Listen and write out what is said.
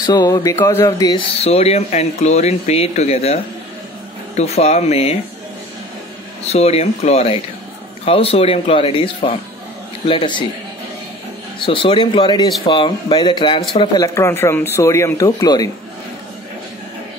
So because of this, sodium and chlorine pair together to form a sodium chloride. How sodium chloride is formed? Let us see. So sodium chloride is formed by the transfer of electron from sodium to chlorine.